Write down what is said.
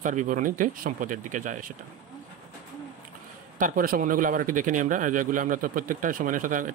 বিবরণীতে সম্পদের দিকে যায় সেটা। তারপরে সমন্বয়গুলো আবার একটু দেখে নিই আমরা, যেগুলো আমরা তো প্রত্যেকটা সমন্বয়ের সাথে।